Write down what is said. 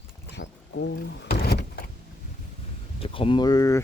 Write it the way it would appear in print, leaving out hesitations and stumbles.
닫고 이제 건물.